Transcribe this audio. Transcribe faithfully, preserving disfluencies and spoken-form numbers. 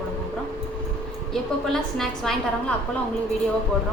போட போகிறோம். எப்பப்போல்லாம் ஸ்நாக்ஸ் வாங்கிட்டு வராங்களோ அப்போல்லாம் உங்களுக்கு வீடியோவாக போடுறோம்.